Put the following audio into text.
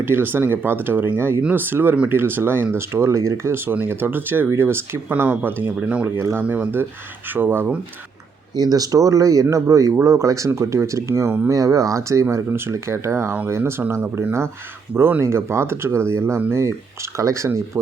Materials தான் நீங்கள் பார்த்துட்டு வரீங்க. இன்னும் சில்வர் மெட்டீரியல்ஸ் எல்லாம் இந்த ஸ்டோரில் இருக்குது. ஸோ நீங்கள் தொடர்ச்சியாக வீடியோவை ஸ்கிப் பண்ணாமல் பார்த்தீங்க அப்படின்னா உங்களுக்கு எல்லாமே வந்து ஷோ ஆகும். இந்த ஸ்டோரில் என்ன ப்ரோ இவ்வளோ கலெக்ஷன் கொட்டி வச்சுருக்கீங்க, உண்மையாகவே ஆச்சரியமாக இருக்குன்னு சொல்லி கேட்டேன். அவங்க என்ன சொன்னாங்க அப்படின்னா, ப்ரோ நீங்கள் பார்த்துட்ருக்கிறது எல்லாமே கலெக்ஷன் இப்போ.